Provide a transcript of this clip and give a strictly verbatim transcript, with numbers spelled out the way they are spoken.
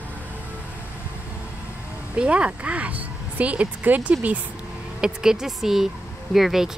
But yeah, gosh. See, it's good to be, it's good to see your vacation.